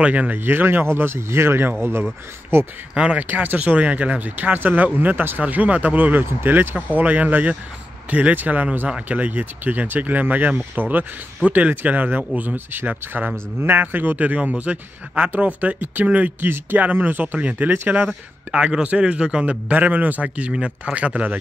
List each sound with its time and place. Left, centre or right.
0.0 s speech: right
0.4 s speech: right
2.9 s speech: right
3.2 s speech: right
16.3 s speech: right
19.7 s speech: right